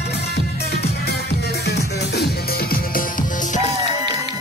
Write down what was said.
(no speech)